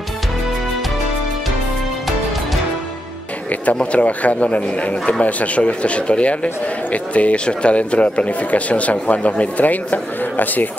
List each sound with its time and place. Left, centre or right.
3.8 s speech: left